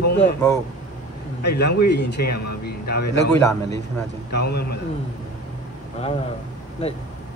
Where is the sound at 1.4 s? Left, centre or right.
Left.